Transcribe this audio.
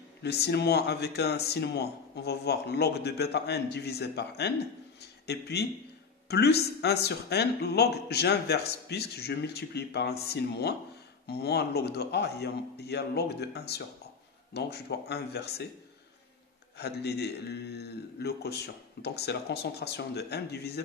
Le signe moins avec un signe moins, on va voir log de bêta n divisé par n. Et puis, plus 1 sur n, log, j'inverse, puisque je multiplie par un signe moins, moins log de A, il y a log de 1 sur A. Donc, je dois inverser le quotient. Donc, c'est la concentration de M divisé.